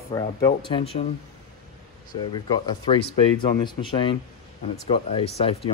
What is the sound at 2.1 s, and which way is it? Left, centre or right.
Speech, centre.